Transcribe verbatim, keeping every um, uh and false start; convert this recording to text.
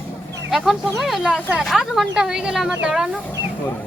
এখন সময় হলো স্যার, আধ ঘন্টা হয়ে গেল আমার দাঁড়ানো।